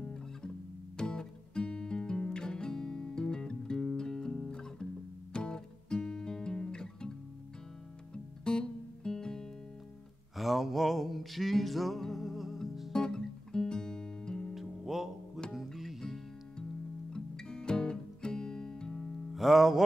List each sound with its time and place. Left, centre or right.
0.0 s music: centre
8.1 s music: centre
10.3 s music: centre
12.9 s music: centre
14.5 s music: centre
17.1 s music: centre
19.3 s music: centre